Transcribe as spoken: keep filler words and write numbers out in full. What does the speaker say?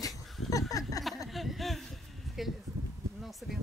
Não sabendo.